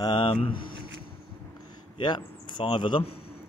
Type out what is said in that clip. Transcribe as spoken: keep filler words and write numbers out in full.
Um, yeah, five of them.